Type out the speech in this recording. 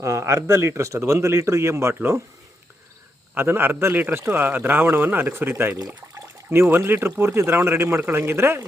ಅರ್ಧ ಲೀಟ್ರಷ್ಟು, ಅದು 1 litre EM bottle, ಅದನ್ನು ಅರ್ಧ ಲೀಟ್ರಷ್ಟು ಆ ದ್ರಾವಣವನ್ನು ಅದಕ್ಕೆ ಸುರಿತಾ ಇದ್ದೀವಿ. ನೀವು 1 ಲೀಟ್ರ್ ಪೂರ್ತಿ ದ್ರಾವಣ ರೆಡಿ ಮಾಡ್ಕೊಳ್ಳೋಂಗಿದ್ರೆ.